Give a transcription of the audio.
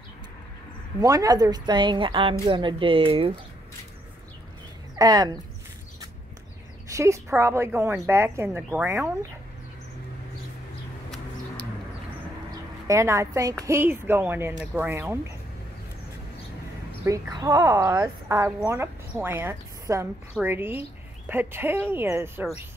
One other thing I'm going to do, she's probably going back in the ground, and I think he's going in the ground because I want to plant some pretty petunias or